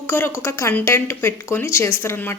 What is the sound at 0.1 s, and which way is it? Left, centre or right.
A woman's voice, left.